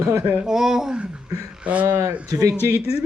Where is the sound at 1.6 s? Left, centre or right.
Right.